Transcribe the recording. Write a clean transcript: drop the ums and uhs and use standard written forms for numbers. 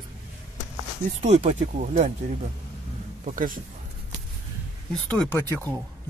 И стой потекло, гляньте, ребят. Покажи. И стой потекло.